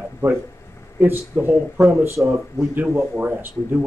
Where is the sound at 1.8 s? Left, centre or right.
Right.